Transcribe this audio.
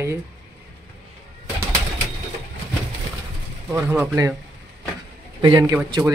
ये। और हम अपने पिजन के बच्चों को।